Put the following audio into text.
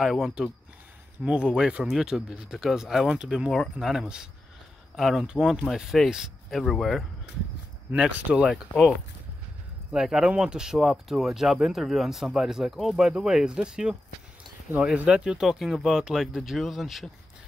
I want to move away from YouTube is because I want to be more anonymous. I don't want my face everywhere next to like, oh, like I don't want to show up to a job interview and somebody's like, oh, by the way, is this you? You know, is that you talking about like the Jews and shit?